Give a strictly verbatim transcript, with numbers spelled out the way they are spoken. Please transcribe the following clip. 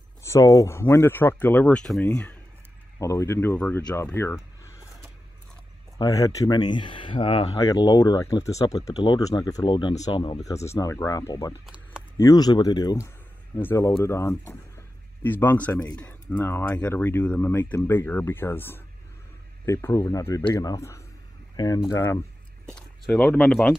So when the truck delivers to me, although we didn't do a very good job here, I had too many. Uh, I got a loader I can lift this up with, but the loader's not good for loading on the sawmill because it's not a grapple. But usually what they do is they load it on these bunks I made. Now I gotta redo them and make them bigger because they've proven not to be big enough. And um, so you load them on the bunk.